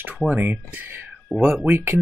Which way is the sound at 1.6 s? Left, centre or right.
Right.